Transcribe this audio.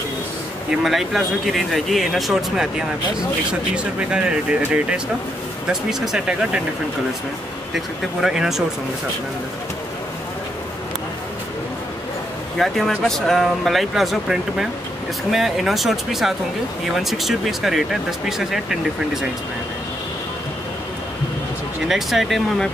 ये मलाई प्लाजो की रेंज आएगी, इनर शॉर्ट्स में आती है हमारे पास। 130 रुपये का रेट है इसका। 10 पीस का सेट आएगा 10 डिफरेंट कलर्स में। देख सकते हैं पूरा इनर शॉर्ट्स होंगे साथ में अंदर। ये आती है हमारे पास मलाई प्लाजो प्रिंट में, इसमें इनर शॉर्ट्स भी साथ होंगे। ये 160 रुपीज़ का रेट है, 10 पीस का set 10 different design में आएगा। ये नेक्स्ट आइटम हमारे।